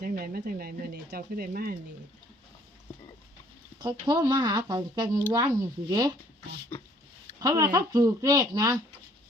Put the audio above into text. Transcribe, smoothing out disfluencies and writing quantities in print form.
จังไดมาจังไดมื้อนี้เจ้าคือได้มานี่ เขาโทรมาหาข่อยกันว่านนี่สิเด้ เขาว่าเขาถูกเลขนะ